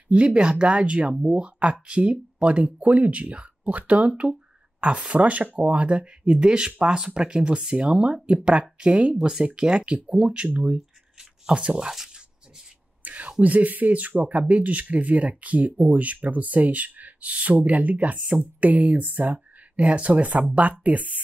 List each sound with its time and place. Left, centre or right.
0.1 s speech: right
11.7 s speech: centre
13.0 s a sound: right
13.4 s speech: right
19.8 s speech: right